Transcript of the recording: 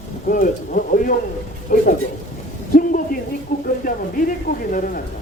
그 의용 의사도 중국인 입국 금지하면 밀입국이 늘어난다.